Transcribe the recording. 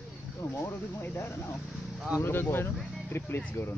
Oh, mao ra gud mga idara na oh. Mura gagmay, no? Triplets guro.